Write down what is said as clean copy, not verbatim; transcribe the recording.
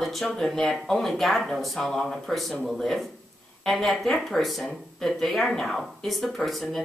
The children that only God knows how long a person will live, and that that person that they are now is the person that